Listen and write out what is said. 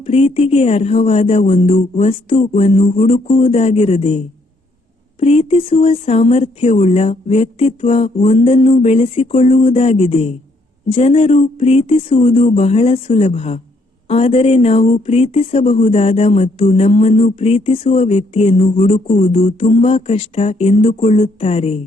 ಪ್ರೀತಿಗೆ ಅರ್ಹವಾದ ಒಂದು ವಸ್ತುವನ್ನು ಹುಡುಕುವುದಾಗಿರದೆ, ಪ್ರೀತಿಸುವ ಸಾಮರ್ಥ್ಯವುಳ್ಳ ವ್ಯಕ್ತಿತ್ವ ಒಂದನ್ನು ಬೆಳೆಸಿಕೊಳ್ಳುವುದಾಗಿದೆ. ಜನರು ಪ್ರೀತಿಸುವುದು ಬಹಳ ಸುಲಭ, ಆದರೆ ನಾವು ಪ್ರೀತಿಸಬಹುದಾದ ಮತ್ತು ನಮ್ಮನ್ನು ಪ್ರೀತಿಸುವ ವ್ಯಕ್ತಿಯನ್ನು ಹುಡುಕುವುದು ತುಂಬಾ ಕಷ್ಟ ಎಂದುಕೊಳ್ಳುತ್ತಾರೆ.